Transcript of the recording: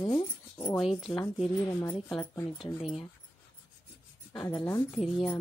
ஒயிட்லாம் தெரிகிற மாதிரி கலர் பண்ணிகிட்டு இருந்தீங்க. அதெல்லாம் தெரியாமல்.